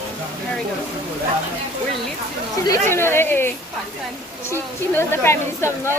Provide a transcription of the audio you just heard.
Here we go. We're lit, you know. She's lit, you know, eh. She knows the Prime Minister.